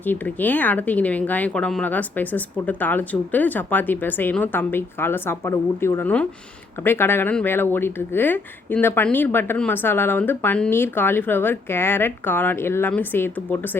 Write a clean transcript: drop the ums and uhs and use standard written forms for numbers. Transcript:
இருக்கேன். அடுத்து இங்கே வெங்காயம், குடமிளகா, ஸ்பைசஸ் போட்டு தாளித்து விட்டு சப்பாத்தி பிசையணும். தம்பிக்கு காலைல சாப்பாடு ஊட்டி விடணும். அப்படியே கடகடன்னு வேலை ஓடிட்டுருக்கு. இந்த பன்னீர் பட்டர் மசாலாவில் வந்து பன்னீர், காலிஃப்ளவர், கேரட், காளான் எல்லாமே சேர்த்து போட்டு.